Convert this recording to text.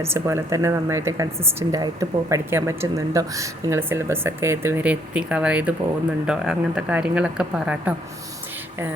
പോലെ തന്നെ നന്നായിട്ട് കൺസിസ്റ്റൻ്റ് ആയിട്ട് പഠിക്കാൻ പറ്റുന്നുണ്ടോ? നിങ്ങൾ സിലബസൊക്കെ ഇതുവരെ എത്തി കവർ ചെയ്ത് പോകുന്നുണ്ടോ? അങ്ങനത്തെ കാര്യങ്ങളൊക്കെ പറ കേട്ടോ.